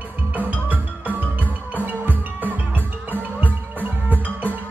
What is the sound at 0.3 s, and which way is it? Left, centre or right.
Music, right.